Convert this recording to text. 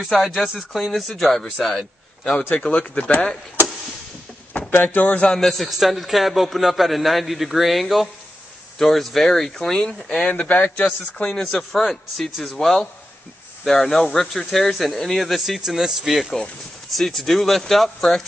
Side just as clean as the driver's side. Now we'll take a look at the back. Back doors on this extended cab open up at a 90-degree angle. Doors very clean, and the back just as clean as the front. Seats as well. There are no rips or tears in any of the seats in this vehicle. Seats do lift up for extra